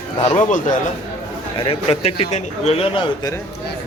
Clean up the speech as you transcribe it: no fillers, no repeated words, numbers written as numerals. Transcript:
धारवा बोलतो याला. अरे, प्रत्येक ठिकाणी वेगळं नाव येतं रे.